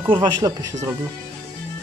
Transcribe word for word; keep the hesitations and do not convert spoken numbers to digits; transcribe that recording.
Kurwa, ślepy się zrobił.